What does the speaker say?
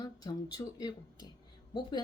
경추 7개, 목뼈.